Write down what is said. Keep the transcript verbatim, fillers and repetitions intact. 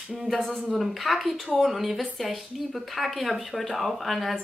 Das ist in so einem Khaki-Ton und ihr wisst ja, ich liebe Khaki, habe ich heute auch an. Also